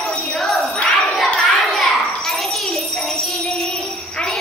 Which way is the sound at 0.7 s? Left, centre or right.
Centre.